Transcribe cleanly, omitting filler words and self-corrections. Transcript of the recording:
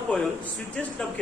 Poem sweetest love के।